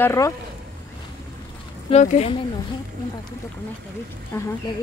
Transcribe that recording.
Arroz. Lo que yo me enojé un ratito con este bicho. Ajá.